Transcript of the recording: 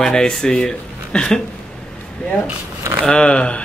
When they see it. Yeah.